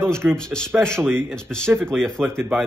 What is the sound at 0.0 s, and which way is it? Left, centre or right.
Speech, right.